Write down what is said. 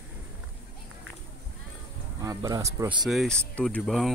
Um abraço pra vocês, tudo de bom.